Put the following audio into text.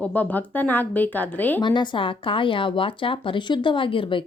ಒಬ್ಬ ಭಕ್ತನಾಗಬೇಕಾದ್ರೆ ಮನಸ, ಕಾಯ, ವಾಚ ಪರಿಶುದ್ಧವಾಗಿರ್ಬೇಕು.